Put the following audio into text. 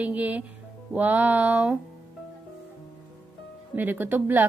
वाह, मेरे को तो ब्लैक।